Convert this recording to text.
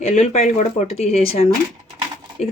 ఎల్లుల్లిపాయలు కూడా పొట్టు తీసేసాను. ఇక.